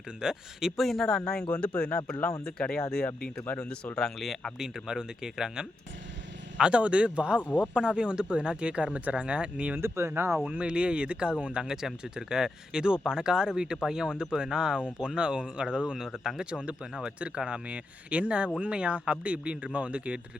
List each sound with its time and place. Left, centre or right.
0.2 s speech: centre
0.8 s speech: centre
1.0 s speech: centre
1.5 s speech: left
2.6 s speech: centre
4.5 s speech: centre
6.6 s speech: right
9.7 s speech: right
10.4 s speech: right
11.6 s speech: centre
16.5 s speech: right